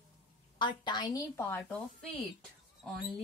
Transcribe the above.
A tiny part of wheat. Only.